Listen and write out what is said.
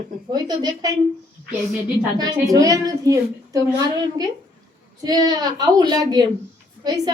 હોય તો દેખાય ને. કે મેં દીઠા તો છે. કાંઈ જોયા નથી એમ. તો મારું એમ કે જે આવું લાગે એમ પૈસા.